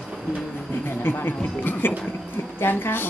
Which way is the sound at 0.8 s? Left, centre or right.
Left.